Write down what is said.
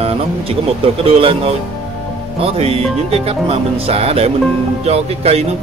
Nó cũng chỉ có một tược cái đưa lên thôi. Đó thì những cái cách mà mình xả để mình cho cái cây nó.